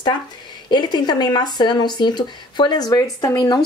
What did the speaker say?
Tá? Ele tem também maçã, não sinto. Folhas verdes também não.